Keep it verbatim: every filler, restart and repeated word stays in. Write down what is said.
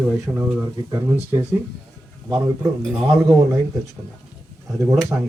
వైష్ణవ్ గారికి కన్విన్స్ చేసి మనం ఇప్పుడు నాలుగవ లైన్ తెచ్చుకున్నాం. అది కూడా శాంక్షన్.